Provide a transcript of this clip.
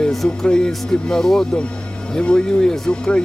З українським народом, не воює з Україною.